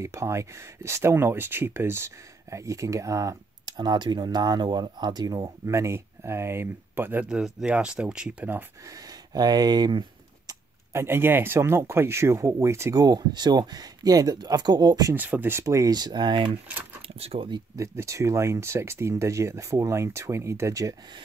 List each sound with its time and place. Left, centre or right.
0.0 s speech: right
3.6 s speech: right
7.2 s speech: centre
8.8 s speech: right
10.9 s speech: right
12.9 s speech: right
15.1 s speech: right
15.6 s speech: right
15.9 s speech: right
17.7 s speech: right